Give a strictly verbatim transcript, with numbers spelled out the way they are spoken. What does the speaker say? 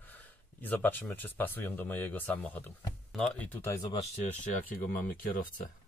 I zobaczymy, czy spasują do mojego samochodu. No i tutaj zobaczcie jeszcze, jakiego mamy kierowcę.